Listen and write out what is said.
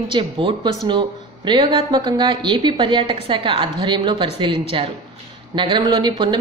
Boat బస్సును ప్రయోగాత్మకంగా AP పర్యాటక శాఖ ఆధ్వర్యంలో పరిశీలించారు. నగరంలోని పున్నమి.